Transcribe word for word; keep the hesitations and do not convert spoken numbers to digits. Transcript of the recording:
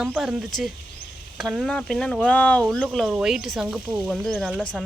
இருந்துச்சு கண்ணா பின்ன. வா, உள்ளுக்குள்ளே ஒரு ஒயிட் சங்குப்பூ வந்து நல்லா சன்.